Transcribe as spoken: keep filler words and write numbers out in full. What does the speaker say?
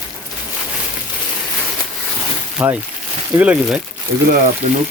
ভাই, এগুলো কি ভাই? এগুলো আপনি নতুন।